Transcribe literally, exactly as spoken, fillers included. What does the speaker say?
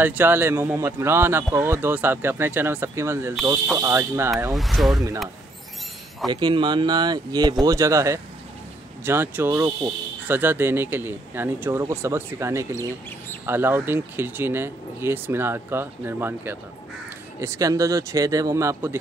हाल चाल है, मैं मोहम्मद इमरान, आपका वो दोस्त आपके अपने चैनल सबकी मंजिल। दोस्तों आज मैं आया हूँ चोर मीनार। यकीन मानना ये वो जगह है जहाँ चोरों को सज़ा देने के लिए, यानी चोरों को सबक सिखाने के लिए अलाउद्दीन खिलजी ने ये इस मीनार का निर्माण किया था। इसके अंदर जो छेद है वो मैं आपको।